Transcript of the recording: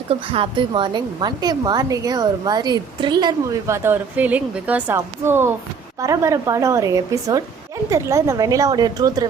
எல்லாருக்கும் happy morning. Monday மார்னிங்கே ஒரு மாதிரி த்ரில்லர் மூவி பார்த்த ஒரு ஃபீலிங். Because அவ்வளோ பரபரப்பான ஒரு எபிசோட். ஏன் தெரியல, இந்த வெண்ணிலாவுடைய ட்ரூத்.